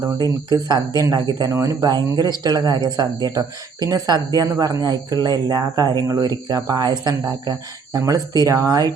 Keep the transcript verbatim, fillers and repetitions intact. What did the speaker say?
അതുകൊണ്ട് എനിക്ക് സദ്യ ഉണ്ടാക്കി തരണം. ഓന് ഭയങ്കര ഇഷ്ടമുള്ള കാര്യമാണ് സദ്യ കേട്ടോ. പിന്നെ സദ്യ എന്ന് പറഞ്ഞാൽ അതിക്കുള്ള എല്ലാ കാര്യങ്ങളും ഒരുക്കുക, പായസം ഉണ്ടാക്കുക. നമ്മൾ സ്ഥിരമായിട്ട്.